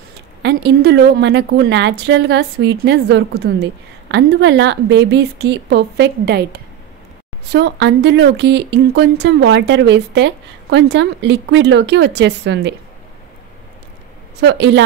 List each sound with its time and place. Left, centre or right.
0.4 s speech: right
14.4 s speech: right